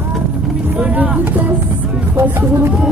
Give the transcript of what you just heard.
Et de vitesse, une fois sur le.